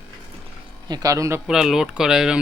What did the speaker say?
এই কার্টুনটা পুরো লোড করা এরকম।